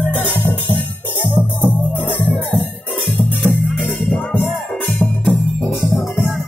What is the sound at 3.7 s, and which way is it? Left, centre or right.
Music, left.